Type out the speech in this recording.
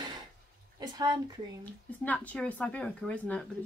It's hand cream. It's Natura Siberica, isn't it? But it